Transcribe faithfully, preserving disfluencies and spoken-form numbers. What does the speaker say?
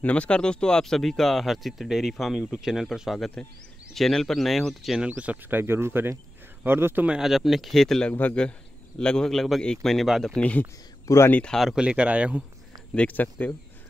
नमस्कार दोस्तों, आप सभी का Harshit dairy farm YouTube channel पर स्वागत है। चैनल पर नए हो तो चैनल को सब्सक्राइब जरूर करें। और दोस्तों मैं आज अपने खेत लगभग लगभग लगभग एक महीने बाद अपनी पुरानी थार को लेकर आया हूँ, देख सकते हो।